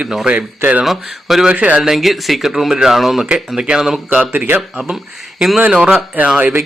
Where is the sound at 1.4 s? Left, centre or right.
Right.